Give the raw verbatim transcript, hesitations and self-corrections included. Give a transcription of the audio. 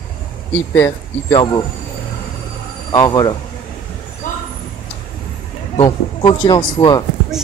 Hyper, hyper beau. Alors voilà. Bon, quoi qu'il en soit,